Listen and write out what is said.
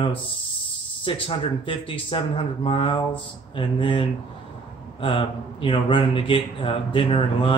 650, 700 miles, and then, running to get dinner and lunch.